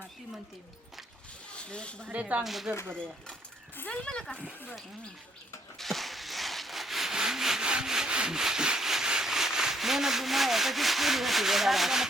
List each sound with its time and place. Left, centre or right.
1.5 s speech: centre
2.0 s speech: right
2.4 s speech: centre
4.0 s speech: centre
5.7 s rub: centre